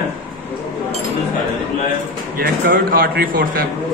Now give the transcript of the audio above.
यह curved artery forceps.